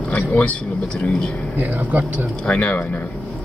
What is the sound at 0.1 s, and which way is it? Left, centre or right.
Speech, left.